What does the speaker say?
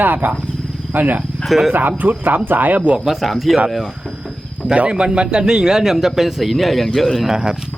ากอ่ะอันเนี้ย คือ มันสามชุดสามสายอะบวกมาสามเที่ยวเลยอะแต่นี่มันจะนิ่งแล้วเนี่ยมันจะเป็นสีเนี่ยอย่างเยอะเลยนะ นะครับ